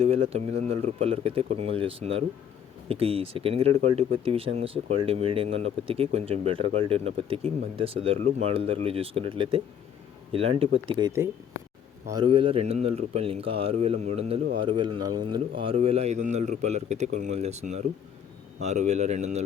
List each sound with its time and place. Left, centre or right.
0.0 s speech: right
10.8 s speech: centre